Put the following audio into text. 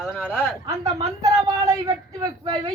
அதனால அந்த மந்திரவாளை வெட்டி.